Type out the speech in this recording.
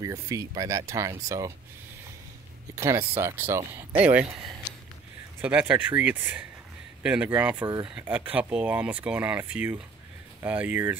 Your feet by that time, so it kind of sucked. So anyway, so that's our tree. It's been in the ground for a couple, almost going on a few years.